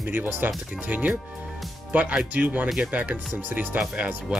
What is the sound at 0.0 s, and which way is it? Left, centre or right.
Speech, right.